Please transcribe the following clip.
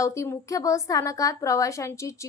मुख्य बस स्थानकात प्रवाशांची.